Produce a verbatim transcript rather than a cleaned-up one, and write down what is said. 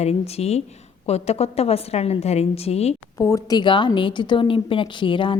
ధరించి, కొత్త కొత్త వస్త్రాలను ధరించి, పూర్తిగా నేతితో నింపిన క్షీరాన్ని.